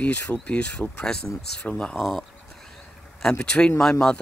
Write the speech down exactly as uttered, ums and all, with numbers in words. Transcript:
Beautiful, beautiful presence from the heart. And between my mother